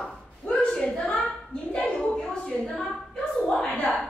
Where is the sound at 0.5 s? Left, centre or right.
Centre.